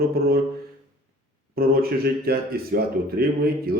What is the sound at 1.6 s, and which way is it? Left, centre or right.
Speech, right.